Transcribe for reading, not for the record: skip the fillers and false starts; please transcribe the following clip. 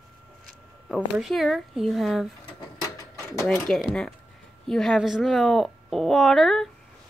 Over here, you have, wait, getting it. You have his little water.